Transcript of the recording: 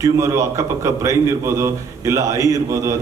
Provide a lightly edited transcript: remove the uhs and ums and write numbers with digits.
Tumour ಅಕ್ಕಪಕ್ಕ brain ಇರ್ಬೋದು, ಇಲ್ಲ ಐ ಇರ್ಬೋದು.